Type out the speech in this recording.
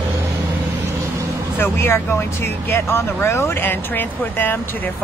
So we are going to get on the road and transport them to their